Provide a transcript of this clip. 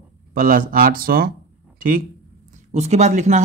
Plus 800, ठीक। उसके बाद लिखना।